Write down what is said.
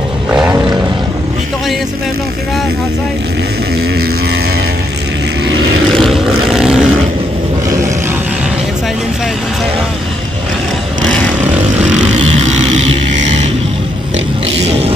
Dito kanina sumemplang si Ram, outside. Inside, inside, inside, Ram.